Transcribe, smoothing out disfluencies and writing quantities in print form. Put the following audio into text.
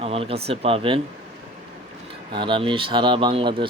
আমার কাছে পাবেন। আর আমি সারা বাংলাদেশ।